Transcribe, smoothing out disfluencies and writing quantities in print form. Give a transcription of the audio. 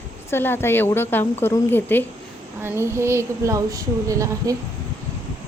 चला, आता एवढं काम करून घेते. आणि हे एक ब्लाऊज शिवलेलं आहे.